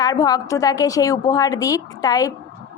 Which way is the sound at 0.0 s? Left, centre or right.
Centre.